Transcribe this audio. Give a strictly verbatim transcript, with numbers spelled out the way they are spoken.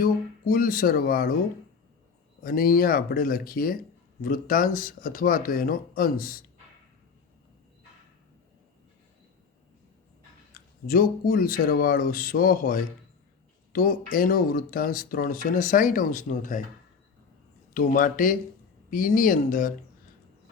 જો કુલ સરવાળો અને અહીંયા આપણે લખીએ વૃત્તાંશ અથવા તો એનો અંશ, જો કુલ સરવાળો સો હોય તો એનો વૃત્તાંશ ત્રણસો ને સાઠ અંશનો થાય. તો માટે પીની અંદર.